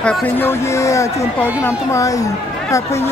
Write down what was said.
Happy New Year ជូនពរឆ្នាំថ្មី Happy.